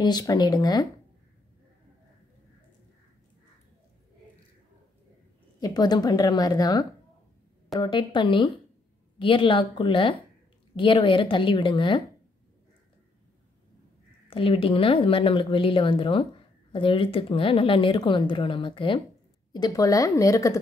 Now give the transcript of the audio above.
Finish பண்ணிவிடுங்க. எப்போதும் பண்ணுற மாதிரி தான். ரொட்டேட் பண்ணி கியர் லாக்குள்ளே கியர் ஒயரை தள்ளி விடுங்க. தள்ளி விட்டிங்கன்னா இது மாதிரி நம்மளுக்கு வெளியில் வந்துடும். அதை இழுத்துக்குங்க, நல்லா நெருக்கம் வந்துடும் நமக்கு. இது போல் நெருக்கத்துக்கு.